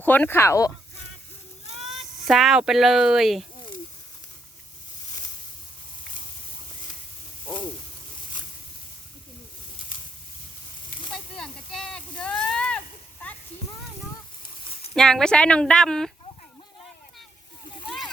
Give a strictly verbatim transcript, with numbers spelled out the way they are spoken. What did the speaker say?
ค้นเขา เศร้าไปเลย โอ้ ไปเสื่องกระแจกูเด้อกูตัดขี้มาเนาะ ย่างไปใช้น้องดำ